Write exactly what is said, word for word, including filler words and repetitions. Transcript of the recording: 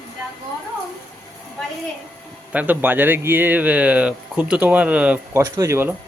যা গরম বাইরে। তাহলে তো বাজারে গিয়ে আহ, খুব তো তোমার আহ, কষ্ট হয়েছে বলো?